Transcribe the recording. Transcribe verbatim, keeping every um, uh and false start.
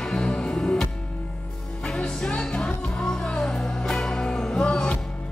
You should come over.